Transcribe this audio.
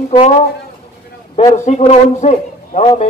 5, versikulo 11. No, may